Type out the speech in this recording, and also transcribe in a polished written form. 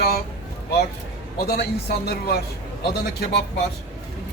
Var, Adana insanları var, Adana kebap var.